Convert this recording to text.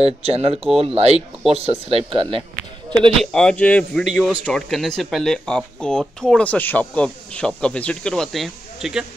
Channel को like और subscribe कर लें। चलो जी, आज वीडियो स्टार्ट करने से पहले आपको थोड़ा सा शॉप का विज़िट करवाते हैं, ठीक है।